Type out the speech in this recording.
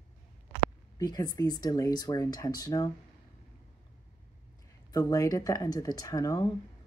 Because these delays were intentional. The light at the end of the tunnel.